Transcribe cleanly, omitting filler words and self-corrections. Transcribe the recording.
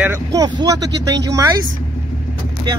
Conforto que tem demais.